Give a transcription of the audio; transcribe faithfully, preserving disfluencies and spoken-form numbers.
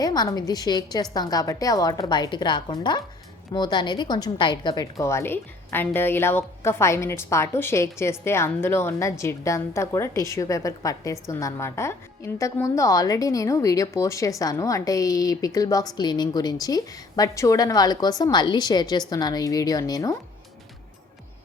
మనం ఇది షేక్ చేస్తాం కాబట్టి ఆ వాటర్ బయటికి రాకుండా మూత అనేది కొంచెం టైట్గా పెట్టుకోవాలి. అండ్ ఇలా ఒక్క ఫైవ్ మినిట్స్ పాటు షేక్ చేస్తే అందులో ఉన్న జిడ్డంతా కూడా టిష్యూ పేపర్కి పట్టేస్తుంది అనమాట. ఇంతకుముందు ఆల్రెడీ నేను వీడియో పోస్ట్ చేశాను, అంటే ఈ pickle box cleaning గురించి. బట్ చూడని వాళ్ళ కోసం మళ్ళీ షేర్ చేస్తున్నాను ఈ వీడియో నేను.